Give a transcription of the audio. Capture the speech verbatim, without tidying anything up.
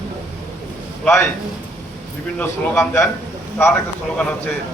প্রায় বিভিন্ন স্লোগান দেন। তার একটা স্লোগান হচ্ছে।